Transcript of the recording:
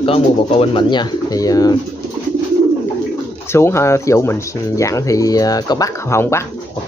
Có mua bồ câu bên mình nha, thì xuống ví dụ mình dặn thì có bắt không bắt, hoặc.